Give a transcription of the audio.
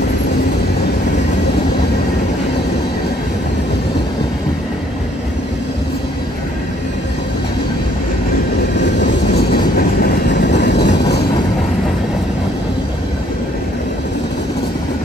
(no speech)